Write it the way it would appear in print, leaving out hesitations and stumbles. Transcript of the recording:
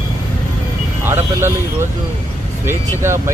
ఆడపిల్లలు ఈరోజు స్వేచ్ఛగా.